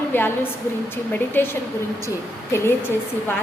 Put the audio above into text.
Values గురించి, meditation గురించి తెలియచేసి.